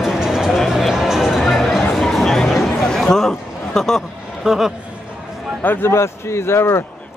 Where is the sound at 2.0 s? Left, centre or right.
Centre.